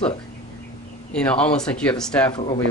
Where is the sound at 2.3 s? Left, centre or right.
Centre.